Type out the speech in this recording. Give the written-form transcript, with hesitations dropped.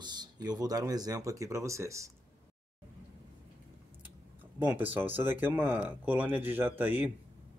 E eu vou dar um exemplo aqui para vocês. Bom, pessoal, essa daqui é uma colônia de jataí.